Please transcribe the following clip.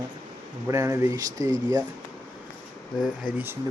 ഇവിടെയാണ് waste area. ഇത് ഹരീഷിന്റെ.